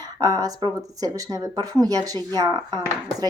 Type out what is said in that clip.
Спробувати цей вишневий парфум. Як же я.